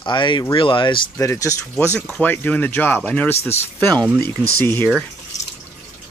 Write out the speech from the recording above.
I realized that it just wasn't quite doing the job. I noticed this film that you can see here.